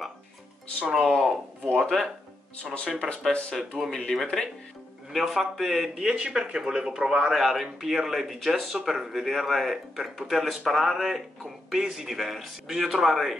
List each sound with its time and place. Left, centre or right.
0.8 s speech: centre
1.6 s speech: centre
3.5 s speech: centre
5.9 s speech: centre
7.3 s speech: centre